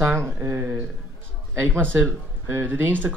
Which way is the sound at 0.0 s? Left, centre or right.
Right.